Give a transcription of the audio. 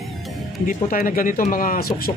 Hindi po tayo na ganito mga suksok.